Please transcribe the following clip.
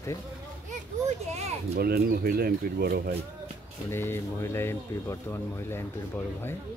বলেন মহিলা এমপির বড় ভাই। উনি মহিলা এমপি, বর্তমান মহিলা এমপির বড় ভাই।